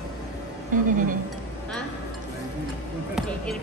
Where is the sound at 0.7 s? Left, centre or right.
Right.